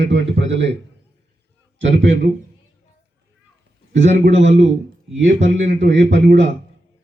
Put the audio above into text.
ప్రజలే చనిపోయినరు. నిజానికి కూడా వాళ్ళు ఏ పని లేనట్టు ఏ పని కూడా.